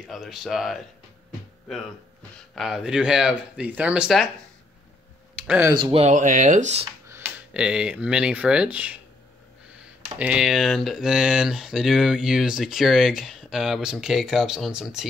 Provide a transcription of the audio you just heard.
Other side. Boom. They do have the thermostat as well as a mini fridge. And then they do use the Keurig with some K-cups on some tea.